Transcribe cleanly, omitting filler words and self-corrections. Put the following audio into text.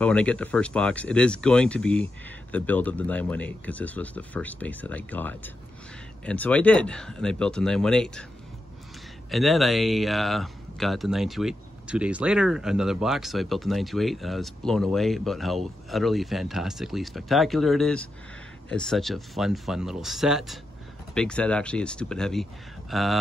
But when I get the first box, it is going to be the build of the 918, because this was the first base that I got. And so I did, and I built a 918. And then I got the 928 2 days later, another box. So I built the 928, and I was blown away about how utterly fantastically spectacular it is. It's such a fun, fun little set. Big set, actually, it's stupid heavy.